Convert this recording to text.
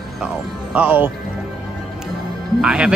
Uh-oh. Uh-oh. I have